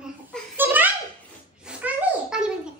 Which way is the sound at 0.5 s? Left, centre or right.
Centre.